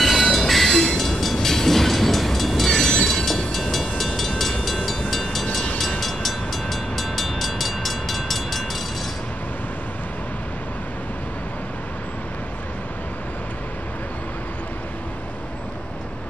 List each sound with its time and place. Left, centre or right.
0.0 s train: centre
2.7 s train: centre
3.5 s vehicle: centre
5.1 s train: centre